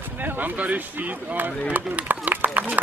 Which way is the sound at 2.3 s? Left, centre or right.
Right.